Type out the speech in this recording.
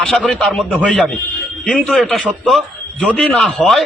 আশা করি তার মধ্যে হয়ে যাবে। কিন্তু এটা সত্য, যদি না হয়।